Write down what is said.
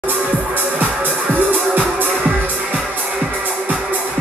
(no speech)